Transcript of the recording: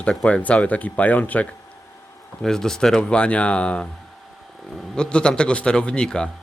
Że tak powiem, cały taki pajączek. To jest do sterowania, no, do tamtego sterownika.